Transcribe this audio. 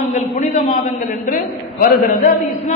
புனித மாதங்கள் என்று வருகிறது. அது இஸ்லாம்.